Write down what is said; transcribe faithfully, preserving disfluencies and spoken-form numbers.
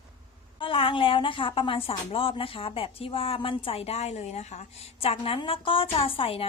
ก็ล้างแล้วนะคะประมาณ สาม รอบนะคะ แบบที่ว่ามั่นใจได้เลยนะคะ จากนั้นแล้วก็จะใส่น้